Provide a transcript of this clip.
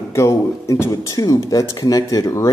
Go into a tube that's connected right